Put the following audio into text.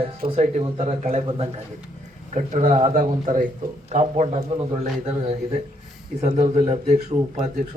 ಸೊಸೈಟಿಗೆ ಒಂಥರ ಕಳೆ ಬಂದಂಗೆ ಆಗಿದೆ. ಕಟ್ಟಡ ಆದಾಗ ಒಂಥರ ಇತ್ತು, ಕಾಂಪೌಂಡ್ ಆದಮೇಲೆ ಒಂದೊಳ್ಳೆ ಇದಾಗಿದೆ. ಈ ಸಂದರ್ಭದಲ್ಲಿ ಅಧ್ಯಕ್ಷರು, ಉಪಾಧ್ಯಕ್ಷರು.